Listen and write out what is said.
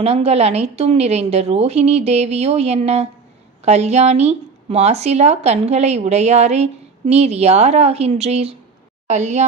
குணங்கள் அனைத்தும் நிறைந்த ரோஹிணி தேவியோ என்ன? கல்யாணி, மாசிலா கண்களை உடையாரே, நீர் யாராகின்றீர்?